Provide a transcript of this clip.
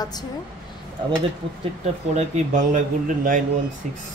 আছে। আমাদের প্রত্যেকটা প্রোডাক্টই বাংলা গোল্ডের 916।